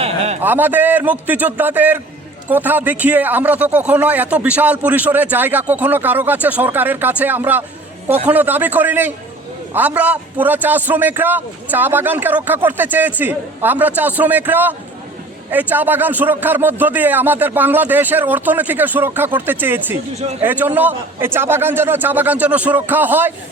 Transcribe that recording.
আমাদের মুক্তিযোদ্ধাদের কথা দেখিয়ে আমরা তো কখনো এত বিশাল পরিসরে জায়গা কখনো কারো কাছে, সরকারের কাছে আমরা কখনো দাবি করিনি। আমরা পুরো চা শ্রমিকরা চা বাগানকে রক্ষা করতে চেয়েছি। আমরা চা শ্রমিকরা এই চা বাগান সুরক্ষার মধ্য দিয়ে আমাদের বাংলাদেশের অর্থনীতিকে সুরক্ষা করতে চেয়েছি। এই জন্য এই চা বাগান যেন সুরক্ষা হয়।